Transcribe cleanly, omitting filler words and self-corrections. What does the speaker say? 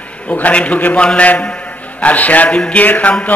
ওখানে ঢুকে বললেন, আর সে আদিম গিয়ে ক্ষান্ত।